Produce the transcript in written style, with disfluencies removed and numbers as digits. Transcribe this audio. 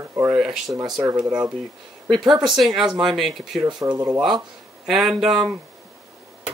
Or actually my server that I'll be repurposing as my main computer for a little while. And